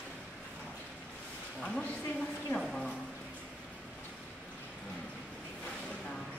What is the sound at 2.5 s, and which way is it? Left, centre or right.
Speech, centre.